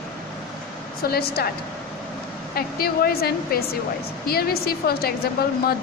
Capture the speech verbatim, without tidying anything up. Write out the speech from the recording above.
So let's start. Active voice and passive voice. Here we see first example, mother.